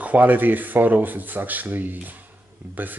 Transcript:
Quality of photos, it's actually basically.